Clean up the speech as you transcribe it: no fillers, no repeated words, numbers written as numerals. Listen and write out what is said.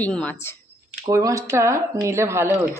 শিং মাছ। কই মাছটা নিলে ভালো হতো।